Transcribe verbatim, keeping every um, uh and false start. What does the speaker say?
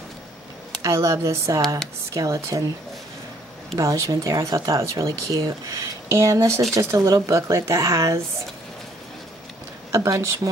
I love this uh, skeleton embellishment there. I thought that was really cute. And this is just a little booklet that has a bunch more.